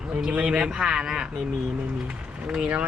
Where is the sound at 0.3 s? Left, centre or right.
Right.